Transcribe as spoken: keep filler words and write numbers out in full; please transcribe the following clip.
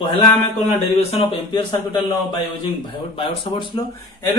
ପହଲା ଆମେ କଲା derivation of Ampere circuital law by using Biot Savart's law. ଏବେ।